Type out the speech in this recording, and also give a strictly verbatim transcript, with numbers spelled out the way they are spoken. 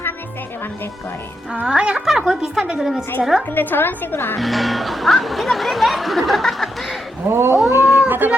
하늘색을 만들 거예요. 아, 아니 하파랑 거의 비슷한데 그러면 진짜로? 아니, 근데 저런 식으로 안. 아, 걔가 그랬네. 오, 오,